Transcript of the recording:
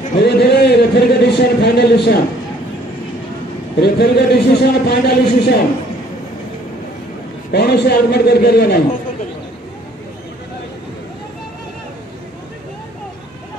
ଧୀରେ ଧୀରେ ରେଫରୀଙ୍କ decision final decision, ରେଫରୀଙ୍କ decision final decision, କୌଣସି ଆର୍ଗୁମେଣ୍ଟ କରିପାରିବେ ନାହିଁ।